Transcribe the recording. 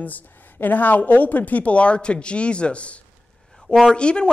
And how open people are to Jesus. Or even